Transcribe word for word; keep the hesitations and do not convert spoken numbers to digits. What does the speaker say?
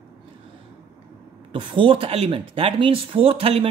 तो fourth element, that means fourth element.